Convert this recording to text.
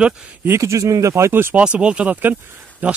200 000 деп айтылыш баасы болуп жатат экен.